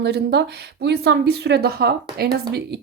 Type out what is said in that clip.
Bu insan bir süre daha en az bir